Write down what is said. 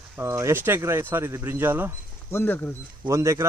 ಎಷ್ಟು ಎಕರೆ ಸರ್ ಇದು ಬ್ರಿಂಜಾಲು? 1 ಎಕರೆ ಸರ್. 1 ಎಕರೆ.